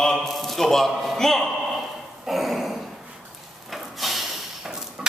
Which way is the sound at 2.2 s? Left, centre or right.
Centre.